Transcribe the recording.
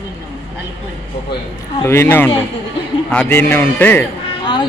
నువ్వు ఈడనే ఉండు, అది ఈడనే ఉంటే.